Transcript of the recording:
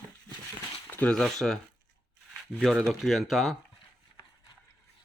Które zawsze biorę do klienta.